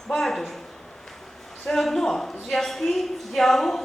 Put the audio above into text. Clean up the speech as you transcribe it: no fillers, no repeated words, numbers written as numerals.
Байдуже. Все одно зв'язки, діалог.